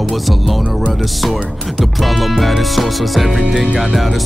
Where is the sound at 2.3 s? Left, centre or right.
Centre.